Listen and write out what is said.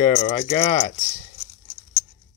I got.